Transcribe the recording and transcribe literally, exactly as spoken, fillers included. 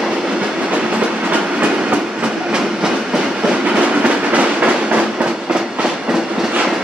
(no speech)